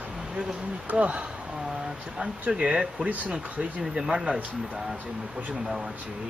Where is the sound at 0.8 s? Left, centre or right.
Right.